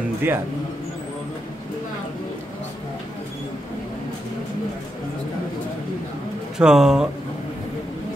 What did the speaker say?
There. So.